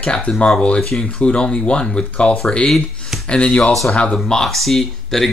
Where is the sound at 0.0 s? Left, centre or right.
Left.